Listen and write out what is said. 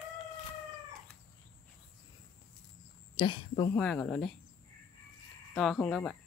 Đây, bông hoa của nó đây. To không các bạn?